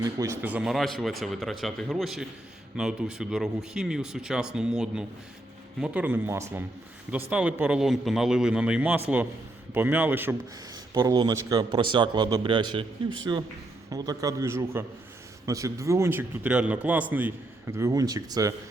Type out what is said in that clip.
Не хочете заморачуватися, витрачати гроші на оту всю дорогу хімію сучасну, модну, моторним маслом. Достали поролонку, налили на неї масло, пом'яли, щоб поролоночка просякла добряче, і все. Отака движуха. Значить, двигунчик тут реально класний. Двигунчик це.